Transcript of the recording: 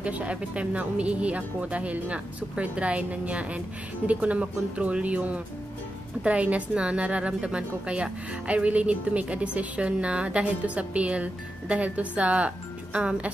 Siya every time na umiihi ako dahil nga super dry na niya and hindi ko na makontrol yung dryness na nararamdaman ko. Kaya I really need to make a decision na dahil to sa pill, dahil to sa